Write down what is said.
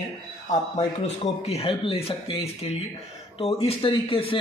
आप माइक्रोस्कोप की हेल्प ले सकते हैं इसके लिए। तो इस तरीके से।